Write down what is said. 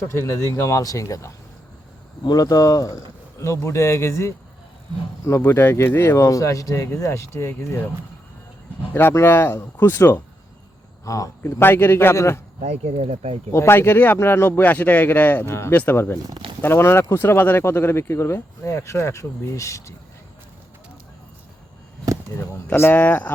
ঠিক না, জিঙ্গা মাল সিঙ্গা দাম। মূলত 90 টাকা কেজি। 90 টাকা কেজি এবং 80 টাকা কেজি, 80 টাকা কেজি এরকম। এটা আপনারা খুচরো? হ্যাঁ। কিন্তু পাইকারি কি আপনারা? পাইকারি, এটা পাইকারি। ও, পাইকারি আপনারা 90-80 টাকা করে বেচতে পারবেন। তাহলে ওনারা খুচরো বাজারে কত করে বিক্রি করবে? 100, 120 এরকম। তাহলে।